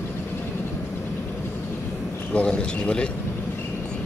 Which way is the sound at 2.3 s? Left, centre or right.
Centre.